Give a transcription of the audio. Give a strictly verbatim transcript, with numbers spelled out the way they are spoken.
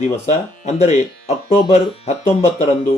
ದಿವಸ, ಅಂದರೆ ಅಕ್ಟೋಬರ್ ಹತ್ತೊಂಬತ್ತರಂದು.